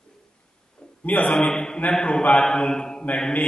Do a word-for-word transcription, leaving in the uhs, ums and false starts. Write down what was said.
Mi az, amit nem próbáltunk meg még?